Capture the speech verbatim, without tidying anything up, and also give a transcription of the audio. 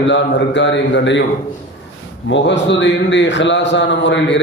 எல்லா நற்காரியங்களையும் முகஸ்துதியின்றி இஹ்லாசான முறையில்.